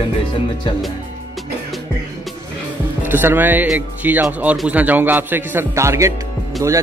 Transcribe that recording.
Generation में चल रहे हैं। तो सर मैं एक चीज़ और पूछना चाहूँगा आपसे कि सर टारगेट 2000।